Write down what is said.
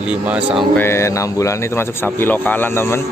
5 sampai 6 bulan ini termasuk sapi lokalan teman.